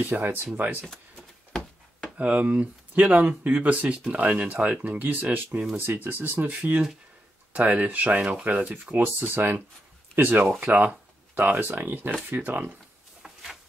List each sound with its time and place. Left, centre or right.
0.0 s speech: right
2.1 s speech: right
13.2 s a sound: centre